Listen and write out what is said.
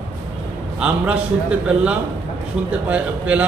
আমরা শুনতে পেলাম।